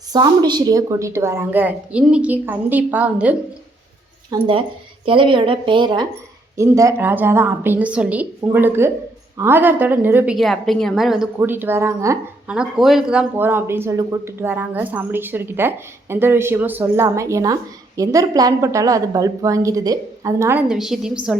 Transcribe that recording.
சாமுண்டீஸ்வரியை கூட்டிகிட்டு வராங்க. இன்றைக்கி கண்டிப்பாக வந்து அந்த கிழவியோட பேரை இந்த ராஜா தான் அப்படின்னு சொல்லி உங்களுக்கு ஆதாரத்தோட நிரூபிக்கிறேன் அப்படிங்கிற மாதிரி வந்து கூட்டிகிட்டு வராங்க. ஆனால் கோயிலுக்கு தான் போகிறோம் அப்படின்னு சொல்லி கூட்டிகிட்டு வராங்க. சாமுண்டீஸ்வரிக்கிட்ட எந்த ஒரு விஷயமும் சொல்லாமல், ஏன்னா எந்த ஒரு பிளான் போட்டாலும் அது பல்ப் வாங்கிடுது. அதனால இந்த விஷயத்தையும் சொல்ல.